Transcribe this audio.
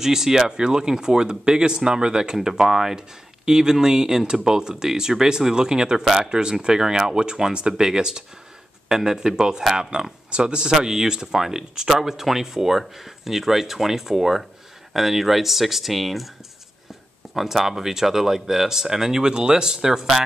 GCF, you're looking for the biggest number that can divide evenly into both of these. You're basically looking at their factors and figuring out which one's the biggest and that they both have them. So this is how you used to find it. You'd start with 24, and you'd write 24, and then you'd write 16 on top of each other like this, and then you would list their factors.